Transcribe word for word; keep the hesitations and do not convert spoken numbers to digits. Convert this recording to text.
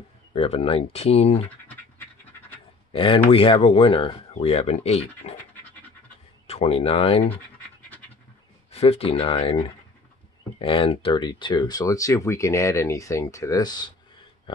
We have a nineteen. And we have a winner. We have an eight, twenty-nine, fifty-nine, and thirty-two. So let's see if we can add anything to this.